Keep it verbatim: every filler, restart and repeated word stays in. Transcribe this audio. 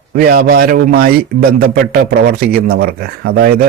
വ്യാപാരവുമായി ബന്ധപ്പെട്ട് പ്രവർത്തിക്കുന്നവർക്ക്, അതായത്.